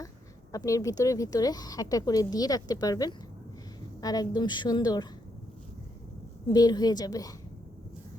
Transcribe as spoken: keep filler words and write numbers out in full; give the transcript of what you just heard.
আপনি এর ভিতরে ভিতরে একটা করে দিয়ে রাখতে পারবেন আর একদম সুন্দর বের হয়ে যাবে।